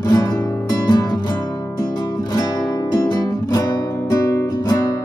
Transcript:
(no speech)